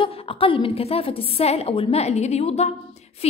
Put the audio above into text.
أقل من كثافة السائل أو الماء الذي يوضع فيه.